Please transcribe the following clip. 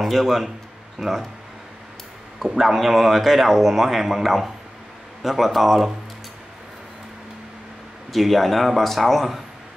Chứ quên, xin lỗi, cục đồng nha mọi người, cái đầu mỏ hàng bằng đồng rất là to luôn, chiều dài nó 36 ha.